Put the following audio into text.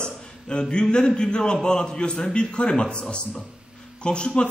Düğümlerin düğümlere olan bağlantıyı gösteren bir kare matrisi aslında. Komşuluk matrisi.